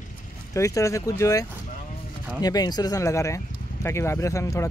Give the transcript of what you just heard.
तो इस तरह से कुछ जो है यहाँ पे इंसुलेशन लगा रहे हैं ताकि वाइब्रेशन थोड़ा।